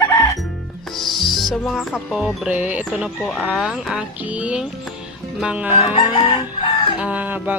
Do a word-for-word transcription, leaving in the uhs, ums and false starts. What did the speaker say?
So mga kapobre, ito na po ang aking mga uh,